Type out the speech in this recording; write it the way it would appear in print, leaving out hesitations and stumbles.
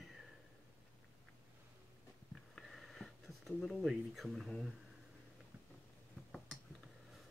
That's the little lady coming home.